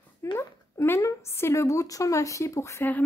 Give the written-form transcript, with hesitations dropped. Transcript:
Non, mais non, c'est le bouton, ma fille, pour fermer.